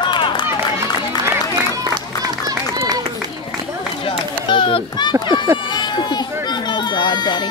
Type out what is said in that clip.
Oh God, Daddy.